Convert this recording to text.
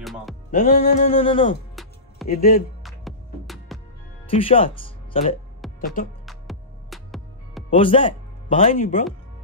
Your mom. No, no, no, no, no, no, no. It did two shots. Ça fait toc toc. What was that? Behind you, bro.